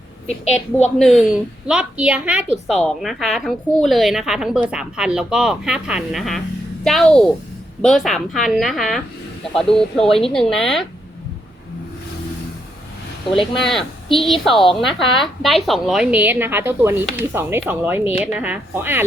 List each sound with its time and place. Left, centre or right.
0.3 s a woman's voice: left
0.9 s a woman's voice: centre
13.3 s a woman's voice: centre
14.5 s a woman's voice: left
14.8 s a woman's voice: centre